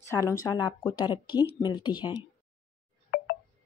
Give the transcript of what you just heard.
सालों साल आपको तरक्की मिलती है।